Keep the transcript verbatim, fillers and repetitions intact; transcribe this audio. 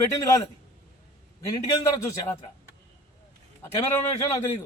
పెట్టింది కాదు అది. నేను ఇంటికి వెళ్ళిన తర్వాత చూసా రాత్రి. ఆ కెమెరా ఉన్న విషయం నాకు తెలియదు.